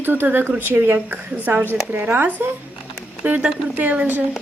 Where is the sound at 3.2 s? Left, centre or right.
Right.